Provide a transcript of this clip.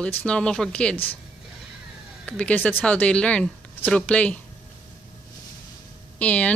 It's normal for kids because that's how they learn, through play. And